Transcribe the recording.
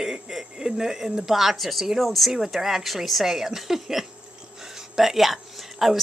In the boxer, so you don't see what they're actually saying. But yeah, I was.